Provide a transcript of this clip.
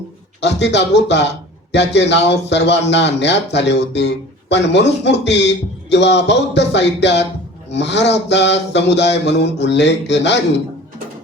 अस्तित्वात होता. त्याचे नाव सर्वांना ज्ञात झाले होते. पण मनुस्मृतीत किंवा बौद्ध साहित्यात महाराचा समुदाय म्हणून उल्लेख नाही.